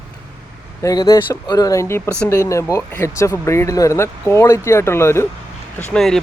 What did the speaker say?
ഏകദേശം ഒരു 90% above HF ബ്രീഡിൽ വരുന്ന ക്വാളിറ്റി ആയിട്ടുള്ള ഒരു കൃഷ്ണഗിരി.